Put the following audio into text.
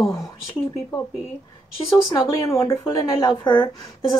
Oh, sleepy puppy. She's so snuggly and wonderful, and I love her. This is